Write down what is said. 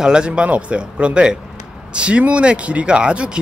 달라진 바는 없어요. 그런데 지문의 길이가 아주